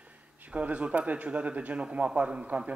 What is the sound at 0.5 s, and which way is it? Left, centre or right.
A man's voice, right.